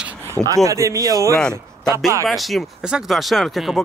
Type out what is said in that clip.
Um pouco. A academia hoje mano, tá bem baixinho. Mas sabe o que eu tô achando? Que acabou.